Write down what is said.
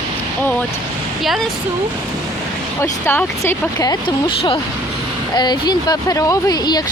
От. Я несу ось так цей пакет, тому що він паперовий, і якщо